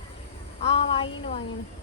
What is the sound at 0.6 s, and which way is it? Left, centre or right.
Speech, centre.